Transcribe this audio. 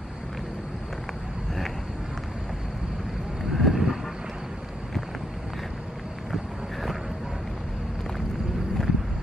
Đây.